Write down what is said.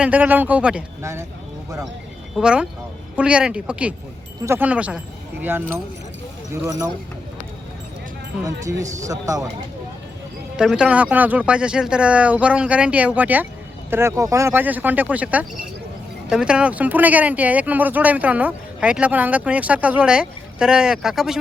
दगड लावून का उभाट्या? नाही, उभं राहून. उभा राहून. हो. फुल गॅरंटी पक्की. तुमचा फोन नंबर सांगा. 93092557. तर मित्रांनो, हा कोणाला जोड पाहिजे असेल तर उभा राहून गॅरंटी आहे उभाट्या. तर कोणाला पाहिजे असेल कॉन्टॅक्ट करू शकता. तर मित्रांनो, संपूर्ण गॅरंटी आहे. एक नंबर जोड आहे मित्रांनो. हाईटला पण अंगात पण एकसारखा जोड आहे. तर काकापाशी.